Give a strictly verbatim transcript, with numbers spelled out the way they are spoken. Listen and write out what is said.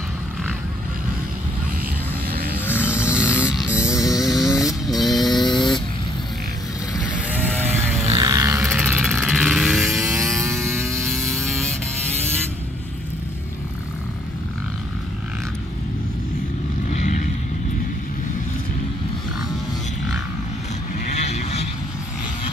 (no speech)